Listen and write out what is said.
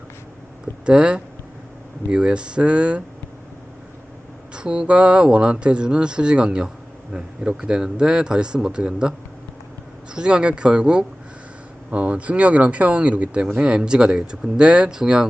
그때 mu s 2가 원한테 주는 수직악력. 네, 이렇게 되는데 다시 쓰면 어떻게 된다? 수직악력 결국 중력이랑 평형 이루기 때문에 mg가 되겠죠. 근데 중요한